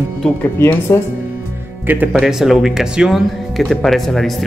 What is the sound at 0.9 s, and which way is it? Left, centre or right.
Speech, left.